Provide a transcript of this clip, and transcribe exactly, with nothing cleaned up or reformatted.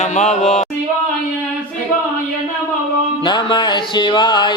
நம ஓம். சிவாய சிவாய நம ஓம். நம சிவாய.